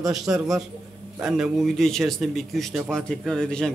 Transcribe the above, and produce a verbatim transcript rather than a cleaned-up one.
Arkadaşlar var. Ben de bu video içerisinde bir iki üç defa tekrar edeceğim.